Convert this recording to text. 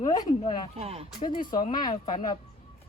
เงินว่านะ ค่ะ คืนที่สองมาฝันว่า